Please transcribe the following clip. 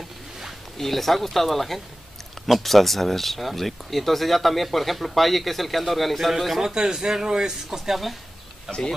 Y les ha gustado a la gente. No, pues ha de saber rico. Y entonces ya también, por ejemplo, Paye, que es el que anda organizando eso. ¿Pero el camote del cerro es costeable? Sí.